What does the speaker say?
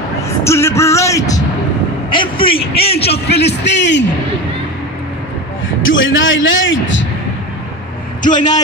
To liberate every inch of Palestine, to annihilate.